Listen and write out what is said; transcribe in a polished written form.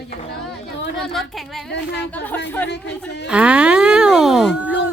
รถแข็งแรง เดินทางปลอดภัยอย่าให้ใครแซง อ้าว ลุง